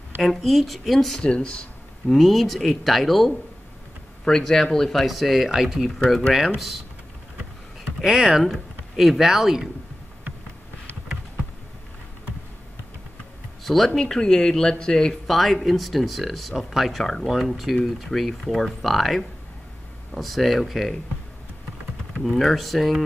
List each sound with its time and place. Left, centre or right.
0.2 s speech: centre
1.2 s speech: centre
2.0 s speech: centre
8.0 s speech: centre
13.7 s speech: centre
15.2 s speech: centre
22.2 s speech: centre